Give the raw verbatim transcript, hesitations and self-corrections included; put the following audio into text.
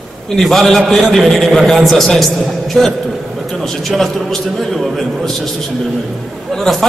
Quindi vale la pena di venire in vacanza a Sesto? Certo, perché no, se c'è un altro posto meglio va bene, però a Sesto è sempre meglio. Allora.